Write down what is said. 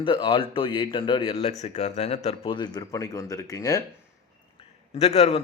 இந்த Alto 800 LX car தாங்க தற்போது விற்பனைக்கு வந்திருக்குங்க. இந்த கார் வந்து.